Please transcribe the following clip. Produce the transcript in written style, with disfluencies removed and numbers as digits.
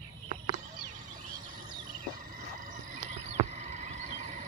(no speech)